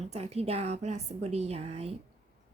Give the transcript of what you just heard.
จากที่ดาวพฤหัสบดีย้าย